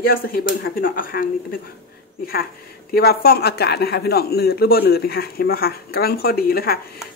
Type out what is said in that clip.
เดี๋ยวสิให้เบิ่งค่ะพี่น้อง เอาข้างนี้ก็ดีกว่า นี่ค่ะ ที่ว่าฟองอากาศนะคะ พี่น้อง หนืดหรือบ่หนืดนี่ค่ะ เห็นไหมคะ กำลังพอดีเลยค่ะ